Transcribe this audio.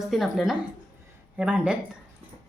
असतील आपल्याला या भांड्यात.